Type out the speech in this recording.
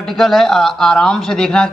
Article है, आराम से देखना।